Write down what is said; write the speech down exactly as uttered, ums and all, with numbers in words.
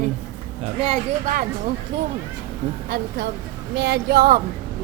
ครับ แม่อยู่บ้านหงทุ่ม อันเขาแม่ยอม